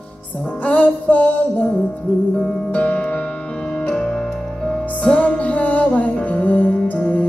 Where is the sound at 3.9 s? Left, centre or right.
Centre.